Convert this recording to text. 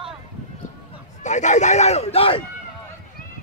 Dai, dai, dai, dai, dai!